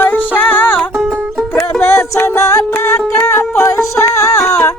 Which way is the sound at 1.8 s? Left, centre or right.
Left.